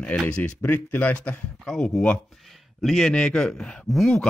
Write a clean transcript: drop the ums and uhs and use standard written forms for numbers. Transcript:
Eli siis brittiläistä kauhua. Lieneekö?